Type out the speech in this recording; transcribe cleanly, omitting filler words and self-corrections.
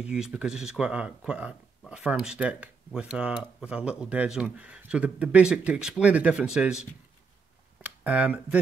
Use because this is quite a firm stick with a little dead zone. So the basic, to explain the difference is,